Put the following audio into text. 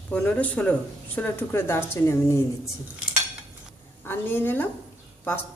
15, 16 টুকরো দারচিনি আমি নিয়ে নিচ্ছি। আর নিয়ে নিলাম 5।